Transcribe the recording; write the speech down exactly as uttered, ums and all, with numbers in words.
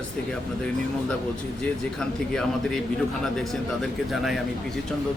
থেকে আপনাদের নির্মলদা বলছি, যে যেখান থেকে আমাদের এই ভিডিওখানা দেখছেন তাদেরকে জানাই আমি পিসিচন্দ্র।